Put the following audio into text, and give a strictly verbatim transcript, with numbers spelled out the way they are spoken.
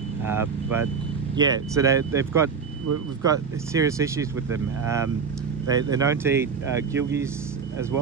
Uh, but yeah, so they, they've got, we've got serious issues with them. Um, they, they're known to eat uh, gilgies as well.